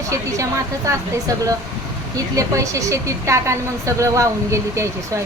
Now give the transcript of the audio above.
शेतीच्या माथंच असते सगळं. इथले पैसे शेतीत टाका आणि मग सगळं वाहून गेली त्याची सोयाबीन.